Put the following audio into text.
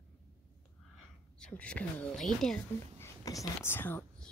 So I'm just gonna lay down, because that's how.